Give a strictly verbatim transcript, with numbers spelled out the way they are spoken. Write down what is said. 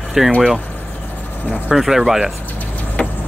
Steering wheel, you know, pretty much what everybody does.